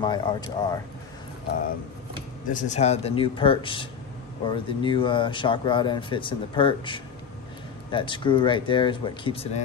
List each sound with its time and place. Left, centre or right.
0.0 s speech: centre
2.5 s speech: centre